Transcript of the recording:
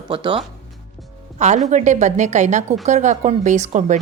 ಹೊತ್ತು. ಆಲೂಗಡ್ಡೆ ಬದನೆಕಾಯಿನ ಕುಕ್ಕರ್ಗೆ ಹಾಕ್ಕೊಂಡು ಬೇಯಿಸ್ಕೊಳ್ಬೇಡಿ.